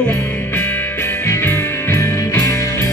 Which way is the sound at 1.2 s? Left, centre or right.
Left.